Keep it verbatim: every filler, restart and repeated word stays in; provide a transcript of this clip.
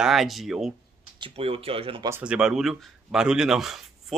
Ou tipo eu aqui, ó, já não posso fazer barulho. Barulho não.